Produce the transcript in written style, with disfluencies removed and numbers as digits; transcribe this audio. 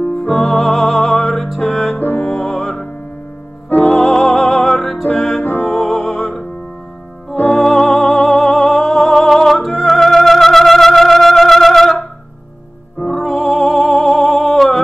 Forte nur, forte nur, Ode.